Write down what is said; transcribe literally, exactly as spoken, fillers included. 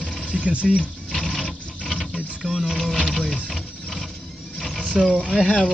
As you can see, it's going all over the place. So I have